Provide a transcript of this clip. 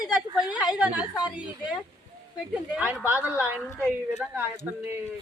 చచ్చిపోయి ఐదో నెల సార్ ఇది పెట్టింది. ఆయన బాధల్లో ఆయన ఉంటే ఈ విధంగా అతన్ని.